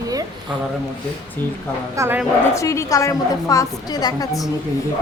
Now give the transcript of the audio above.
কালারের মধ্যে, three colour. কালারের মধ্যে, 3D কালারের মধ্যে ফার্স্টে দেখাচ্ছি।